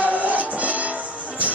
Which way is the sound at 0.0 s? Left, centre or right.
Right.